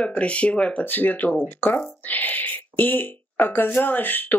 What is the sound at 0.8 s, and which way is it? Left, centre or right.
Speech, left.